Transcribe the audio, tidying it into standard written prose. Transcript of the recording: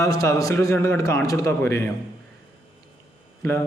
സദസ്സിൽ വെച്ച് കണ്ട് കാണിച്ചു കൊടുത്താൽ പോരെ? അല്ല.